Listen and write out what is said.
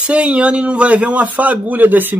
100 anos e não vai ver uma fagulha desse